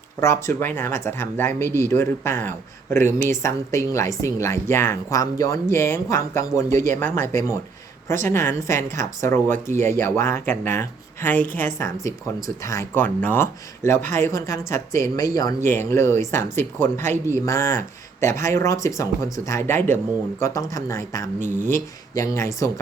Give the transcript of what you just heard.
รอบชุดว่ายน้ำอาจจะทำได้ไม่ดีด้วยหรือเปล่า หรือมี something หลายสิ่งหลายอย่าง ความย้อนแย้ง ความกังวลเยอะแยะมากมายไปหมด เพราะฉะนั้นแฟนคลับสโลวาเกียอย่าว่ากันนะ ให้แค่ 30 คนสุดท้ายก่อนเนาะ แล้วไพ่ค่อนข้างชัดเจนไม่ย้อนแย้งเลย 30 คนไพ่ดีมาก แต่ไพ่รอบ 12 คนสุดท้ายได้The Moon ก็ต้องทำนายตามนี้ ยังไงส่ง